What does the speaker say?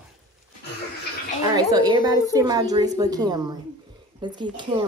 All right, so everybody semi-dressed but Cameron. Let's get Cameron.